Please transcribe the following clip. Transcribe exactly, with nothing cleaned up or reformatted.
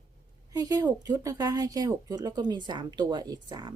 ให้แค่หกชุดนะคะ ให้แค่หกชุดแล้วก็มีสามตัวอีกสาม